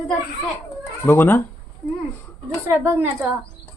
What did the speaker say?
बघू ना. दुसरा बघ ना तो.